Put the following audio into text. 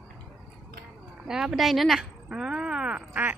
Đó, bên đây nữa nè.